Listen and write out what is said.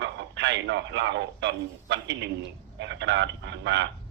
ອອກໄທເນາະ ລາວ ตอนวันที่ 1 กรกฎาที่ผ่านมา